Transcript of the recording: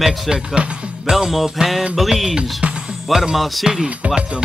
Mexico, Belmopan, Belize, Guatemala City, Guatemala.